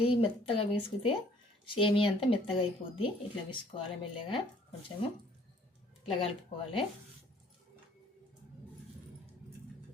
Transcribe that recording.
మెత్తగా విసిగితే సేమియా అంతా మెత్తగా అయిపోద్ది. ఇట్లా విసుకోవాలి మెల్లగా, కొంచెము ఇట్లా కలుపుకోవాలి.